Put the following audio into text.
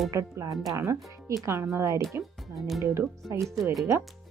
Rooted plant ആണ്. ഈ കാണുന്നതായിരിക്കും പ്ലാന്റിന്റെ ഒരു സൈസ് വരിക.